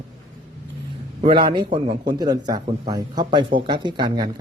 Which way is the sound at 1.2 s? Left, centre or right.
Right.